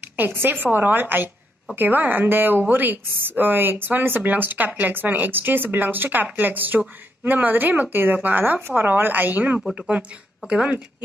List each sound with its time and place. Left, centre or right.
0.1 s speech: right